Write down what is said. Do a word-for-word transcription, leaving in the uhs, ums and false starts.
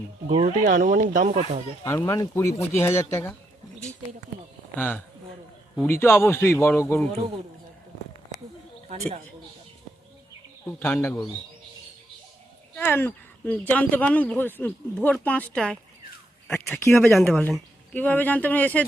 গরুটির আনুমানিক দাম কত হবে? আনুমানিক কুড়ি পঁচিশ হাজার টাকা। হ্যাঁ, কুড়ি তো অবশ্যই, বড় গরু তো। খুব ঠান্ডা গরু। জানতে পারলাম ভোর- ভোর পাঁচটায়। আচ্ছা, কিভাবে জানতে পারলেন? কীভাবে জানতে পারলাম, এসে।